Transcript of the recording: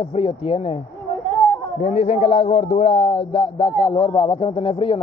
Frío tiene. Bien dicen que la gordura da calor, va que no tiene frío.